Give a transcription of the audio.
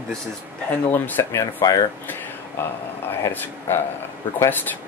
This is Pendulum Set Me on Fire. I had a request.